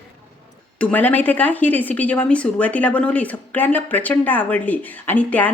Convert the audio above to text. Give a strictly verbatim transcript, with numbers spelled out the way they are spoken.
तुम्हाला माहिती आहे का, ही रेसिपी जेव्हा मी सुरुवातीला बनवली सगळ्यांना प्रचंड आवडली आणि त्या.